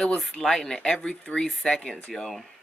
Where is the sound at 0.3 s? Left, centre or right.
Centre.